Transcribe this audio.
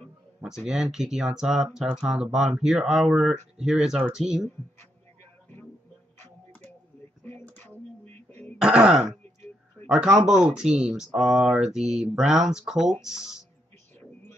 Once again, Kiki on top, Titletown on the bottom. Here is our team. Our combo teams are the Browns, Colts,